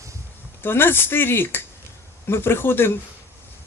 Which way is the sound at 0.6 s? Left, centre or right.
Left.